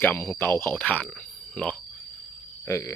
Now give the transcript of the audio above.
กรรมของเตาเผาถ่านเนาะ